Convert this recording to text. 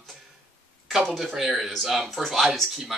A couple different areas. First of all, I just keep my